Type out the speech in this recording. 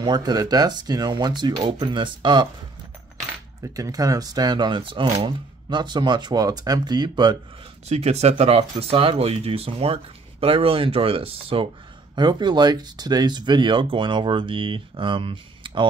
Work at a desk, you know, once you open this up, it can kind of stand on its own. Not so much while it's empty, but so you could set that off to the side while you do some work. But I really enjoy this. So I hope you liked today's video going over the